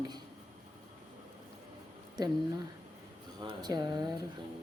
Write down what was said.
3 4۔